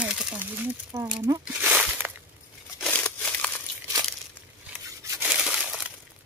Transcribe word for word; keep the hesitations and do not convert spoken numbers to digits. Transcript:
ก็ต้องอยู่ในป่าเนาะ